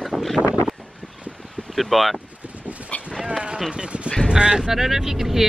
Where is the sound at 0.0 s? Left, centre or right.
Centre.